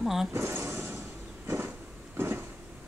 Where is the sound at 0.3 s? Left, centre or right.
Right.